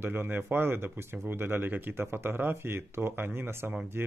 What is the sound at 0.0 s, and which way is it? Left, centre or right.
Speech, right.